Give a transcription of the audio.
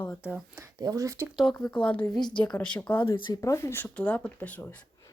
Та я вже в TikTok викладаю, везде, короче, викладаю цей профіль, щоб туди підписувалися.